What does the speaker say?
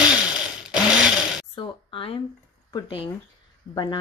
So I am putting banana.